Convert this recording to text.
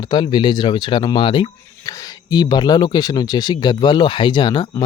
Village రవిచడన మాది. ఈ Barla location వచ్చేసి గద్వాల్లో హైజానా.